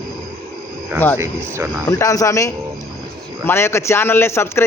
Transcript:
కాశీ విశ్వనాథ్. ఉంటాం స్వామి. ఓం నమః శివాయ. మన యొక్క ఛానల్ని సబ్స్క్రైబ్.